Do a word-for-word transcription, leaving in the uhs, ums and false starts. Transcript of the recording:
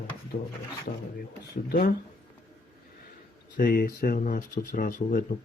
Добре, ставимо його сюди. Це яйце у нас тут зразу видно.